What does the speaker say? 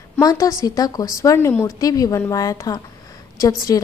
माता सीता को स्वर्ण मूर्ति भी बनवाया था। जब श्री